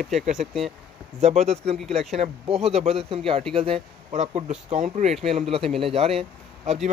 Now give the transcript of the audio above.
Check कर सकते हैं, ज़बरदस्त किस्म की कलेक्शन है, बहुत ज़बरदस्त किस्म के आर्टिकल्स हैं और आपको डिस्काउंट रेट्स में अल्हम्दुलिल्लाह से मिलने जा रहे हैं। अब जी।